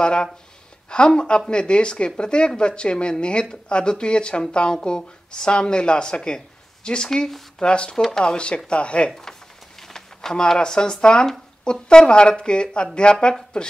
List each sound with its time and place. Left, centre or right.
0.0 s speech: left
7.2 s speech: centre
7.6 s speech: left
7.9 s speech: centre
8.2 s speech: left
9.8 s speech: centre